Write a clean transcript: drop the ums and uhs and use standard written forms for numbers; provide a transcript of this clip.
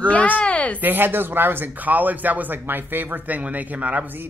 Yes. They had those when I was in college. That was like my favorite thing when they came out. I was eating